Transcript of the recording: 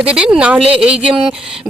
দেবেন, নাহলে এই যে।